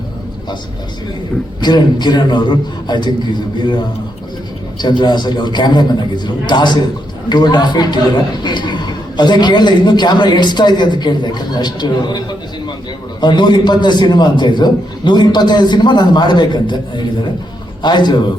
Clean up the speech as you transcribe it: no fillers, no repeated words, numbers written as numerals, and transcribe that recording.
ಕಿರಣ್ ಅವರು, I think ಇದು ವೀರ ಚಂದ್ರಹಾಸಲ್ಲಿ ಅವ್ರು ಕ್ಯಾಮ್ರಾಮನ್ ಆಗಿದ್ರು. ದಾಸೆ 2.5 ಫೀಟ್ ಇದ್ದಾರೆ. ಅದೇ ಕೇಳಿದೆ, ಇನ್ನೂ ಕ್ಯಾಮ್ರಾ ಎಡ್ಸ್ತಾ ಇದೆ ಅಂತ ಕೇಳಿದೆ, ಯಾಕಂದ್ರೆ ಅಷ್ಟು. 120ನೇ ಸಿನಿಮಾ ಅಂತ ಇದು. 125 ಸಿನಿಮಾ ನಾನು ಮಾಡ್ಬೇಕಂತ ಹೇಳಿದ್ದಾರೆ. ಆಯ್ತು.